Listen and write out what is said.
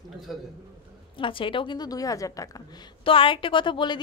আচ্ছা, এটাও কিন্তু 2000 টাকা। তো আরেকটা কথা বলে।